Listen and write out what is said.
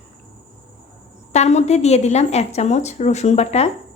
তার মধ্যে দিয়ে দিলাম 1 চামচ রসুন বাটা।